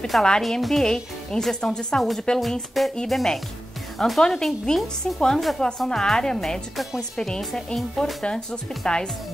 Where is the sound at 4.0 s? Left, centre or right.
Left.